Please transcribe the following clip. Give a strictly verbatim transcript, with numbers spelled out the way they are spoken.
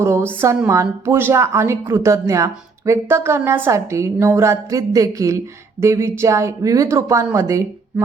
सन्मान, पूजा आणि कृतज्ञता व्यक्त करण्यासाठी नवरात्रीत देखील देवीच्या विविध रूपांमध्ये.